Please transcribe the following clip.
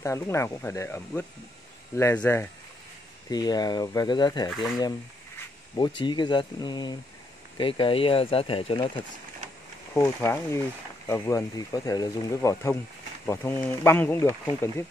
Ta lúc nào cũng phải để ẩm ướt lề dề. Thì về cái giá thể thì anh em bố trí cái giá thể cho nó thật khô thoáng, như ở vườn thì có thể là dùng cái vỏ thông băm cũng được, không cần thiết.